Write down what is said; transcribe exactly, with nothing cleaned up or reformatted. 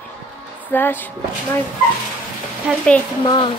That's my Pepe's mom.